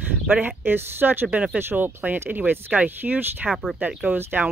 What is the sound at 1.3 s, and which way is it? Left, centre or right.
Speech, centre.